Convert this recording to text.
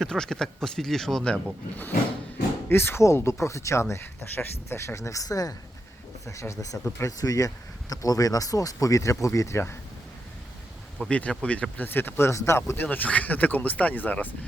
Трошки так посвітлішало небо. І з холоду просто тяне. Та це ще ж не все. Це ще ж не все. Тут працює тепловий насос, повітря, повітря. Повітря, повітря, працює тепловий насос. Да, будиночок в такому стані зараз.